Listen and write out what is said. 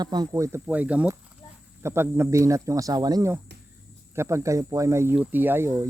Ko ito po ay gamot kapag nabinat yung asawa ninyo, kapag kayo po ay may UTI o.